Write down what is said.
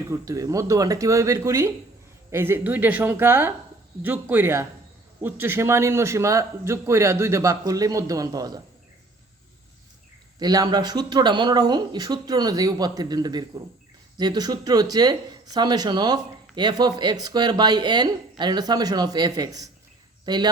করতে হবে। মধ্যমানটা কীভাবে বের করি? এই যে দুইটা সংখ্যা যোগ কইরা, উচ্চ সীমা নিম্ন সীমা যোগ কইরা দুইটা ভাগ করলে মধ্যমান পাওয়া যায়। তাহলে আমরা সূত্রটা মনে রাখুন, এই সূত্র অনুযায়ী উপাত্তের জন্য বের করুন। যেহেতু সূত্র হচ্ছে summation of f of x square by n, আর এটা summation of F x, তাইলে।